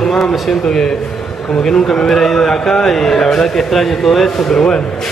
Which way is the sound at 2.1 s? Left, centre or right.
Centre.